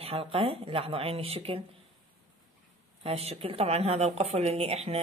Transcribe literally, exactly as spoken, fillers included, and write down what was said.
الحلقة. لاحظوا عيني الشكل، هالشكل. طبعا هذا القفل اللي إحنا.